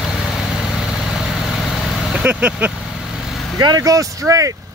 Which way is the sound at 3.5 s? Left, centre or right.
Right.